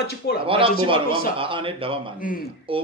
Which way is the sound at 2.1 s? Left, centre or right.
Left.